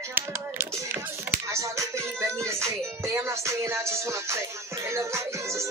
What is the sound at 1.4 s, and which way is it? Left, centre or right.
Music, right.